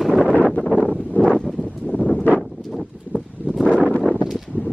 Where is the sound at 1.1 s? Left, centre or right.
Centre.